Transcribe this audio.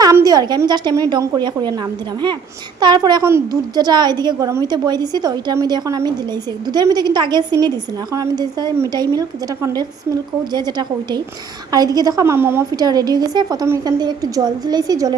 নাম দিও আর কি, আমি জাস্ট এমনি ডং করিয়া করিয়া নাম দিলাম। হ্যাঁ, তারপরে এখন দুধ যেটা এদিকে গরম হইতে বয় দিছি, তো ওইটার মধ্যে এখন আমি দিলাইছি। দুধের মধ্যে কিন্তু আগে চিনি দিছি না, এখন আমি দিয়েছি মিঠাই মিল্ক, যেটা কনডেন্স মিল্ক হোক যে যেটা ওইটাই। আর এদিকে দেখো আমার মোমো পিঠা রেডি হয়ে গেছে। প্রথমে এখান থেকে একটু জল দিলাইছি, জলের।